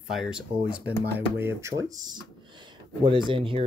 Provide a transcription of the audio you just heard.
Fire's always been my way of choice. What is in here?